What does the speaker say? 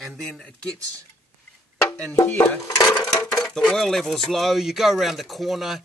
And then it gets in here, the oil level's low, you go around the corner.